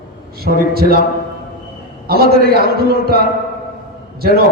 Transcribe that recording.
শরিক ছিলাম। আমাদের এই আন্দোলনটা যেন।